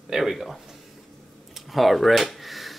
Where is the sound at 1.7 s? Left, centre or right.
Centre.